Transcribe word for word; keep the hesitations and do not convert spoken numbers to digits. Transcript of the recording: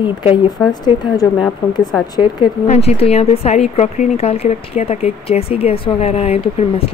ईद का ये first day था जो मैं आप लोगों के साथ शेयर कर रही हूँ। हाँ जी, तो यहाँ पे सारी क्रॉकरी निकाल के रख लिया ताकि जैसे ही गेस्ट वगैरह आए तो फिर मसला।